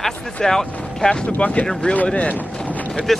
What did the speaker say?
Cast this out, cast the bucket and reel it in. If this